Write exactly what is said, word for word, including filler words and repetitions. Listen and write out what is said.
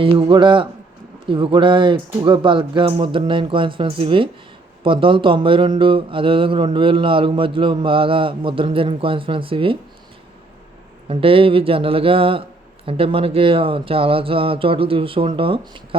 ఇవి కూడా ఇవి కూడా ఎక్కువగా బల్క్గా ముద్రణ కాయిన్స్ ఫ్రెండ్స్. ఇవి పంతొమ్మిది వందల తొంభై రెండు, అదేవిధంగా రెండు వేల నాలుగు మధ్యలో బాగా ముద్రణ జరిగిన కాయిన్స్ ఫ్రెండ్స్ ఇవి. అంటే ఇవి జనరల్గా అంటే మనకి చాలా చోట్ల చూస్తూ ఉంటాం.